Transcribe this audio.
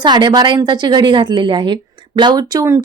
12.5 इंचाची घडी घातलेली आहे. ब्लाऊजची उंची.